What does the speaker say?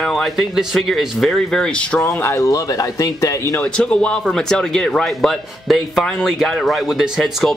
Now, I think this figure is very, very strong. I love it. I think that, you know, it took a while for Mattel to get it right, but they finally got it right with this head sculpt.